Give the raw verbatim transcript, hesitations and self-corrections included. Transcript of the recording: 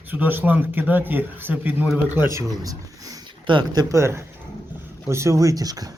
Сюди шланг кидати, і все під ноль викачувалось. Так, тепер ось витяжка.